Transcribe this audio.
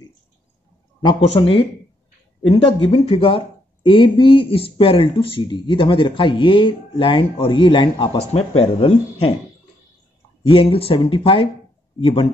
Now question 8, in the given figure AB is parallel to CD। ये तो हमें दे रखा है, ये लाइन और ये लाइन आपस में पैरेलल हैं। ये एंगल 75, ये 1।